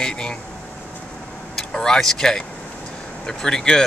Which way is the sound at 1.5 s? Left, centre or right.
Centre.